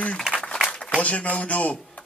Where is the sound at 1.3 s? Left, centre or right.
Left.